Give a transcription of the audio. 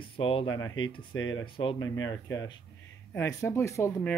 Sold, and I hate to say it, I sold my Marrakesh. And I simply sold the